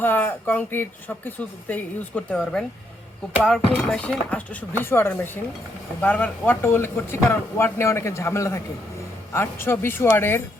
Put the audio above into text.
Concrete সব কিছুতেই use করতে পারবেন। খুব পাওয়ারফুল মেশিন, 820 ওয়াটের মেশিন। বারবার ওয়াটটা উল্লেখ করছি কারণ ওয়াট নিয়ে অনেকের ঝামেলা থাকে। 820 ওয়াটের।